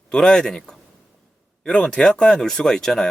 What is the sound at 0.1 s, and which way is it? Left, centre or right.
Speech, centre.